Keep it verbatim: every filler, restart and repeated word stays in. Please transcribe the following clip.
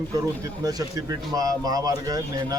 करून तिथनं शक्तिपीठ महा महामार्ग नेणार.